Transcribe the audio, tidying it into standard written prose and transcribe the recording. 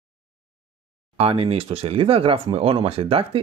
Αν είναι ιστοσελίδα, γράφουμε όνομα συντάκτη.